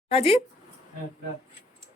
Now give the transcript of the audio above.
Rajib. হ্যাঁ।